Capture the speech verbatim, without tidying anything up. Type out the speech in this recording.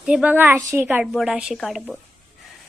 ते बघा, अशी कार्डबोर्ड, अशी कार्डबोर्ड.